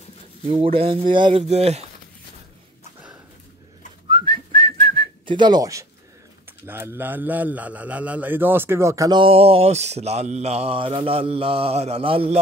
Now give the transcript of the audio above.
Jorden vi ärvde. Titta Lars. La la la la la la la. Idag ska vi ha kalas. La la la la la la la.